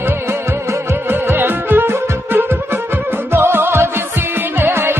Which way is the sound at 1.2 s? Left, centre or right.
Right.